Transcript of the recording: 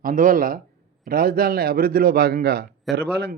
అందువల్ల రాజధానుల అభివృద్ధిలో భాగంగా ఎర్రబాలెం